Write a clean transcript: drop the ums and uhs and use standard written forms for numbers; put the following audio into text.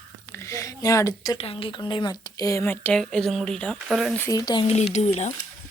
ഞാൻ അടുത്ത ടാങ്കിൽ കൊണ്ടുപോയി മറ്റേ ഇതും കൂടി ഇടാം. ഫ്രണ്ട്സ്, ഈ ടാങ്കിൽ ഇതും ഇടാം.